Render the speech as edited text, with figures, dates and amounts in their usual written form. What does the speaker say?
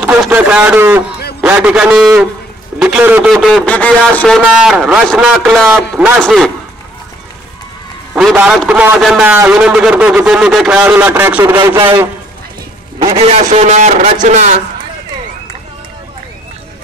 उत्कृष्ट खेळाडू या ठिकाणी डिक्लेअर होतो तो बिदिया सोनार, रचना क्लब, नाशिक. मी भारत कुमार यांना विनंती करतो की त्यांनी त्या खेळाडूला ट्रॅक सूट द्यायचा आहे. बिदिया सोनार, रचना.